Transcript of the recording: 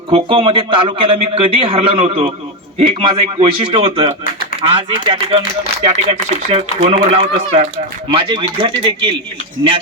खो खो मध्ये तालुक्याला मी कधी हरलो नव्हतो, हे एक माझं एक वैशिष्ट्य होतं. आजही त्या ठिकाणचे शिक्षक फोनवर लावत असतात. माझे विद्यार्थी देखील.